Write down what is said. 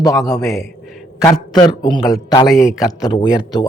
முன்பாகவே கர்த்தர் உங்கள் தலையை கர்த்தர் உயர்த்துவார்.